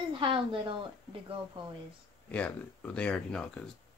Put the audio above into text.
This is how little the GoPro is. Yeah, they already know because.